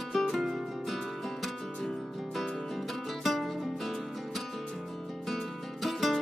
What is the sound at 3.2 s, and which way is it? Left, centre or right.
Music, centre.